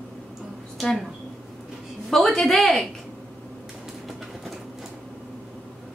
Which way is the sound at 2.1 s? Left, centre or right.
Centre.